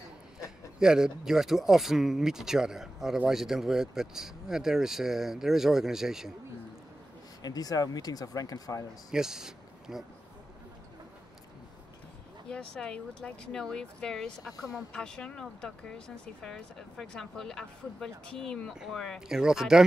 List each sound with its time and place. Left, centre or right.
0.7 s speech: centre
7.4 s speech: left
9.1 s speech: centre
12.4 s speech: centre